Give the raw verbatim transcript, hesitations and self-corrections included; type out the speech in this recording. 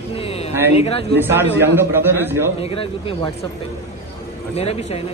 And Nisar's younger brother is here. Meghraj group में WhatsApp पे मेरा भी शायद।